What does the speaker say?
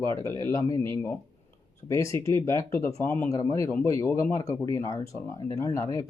குறைபாடுகள் எல்லாமே நீங்கும். So basically back to the ஃபார்முங்கிற மாதிரி ரொம்ப யோகமாக இருக்கக்கூடிய நாள்னு சொல்லலாம். இந்த நாள் நிறைய.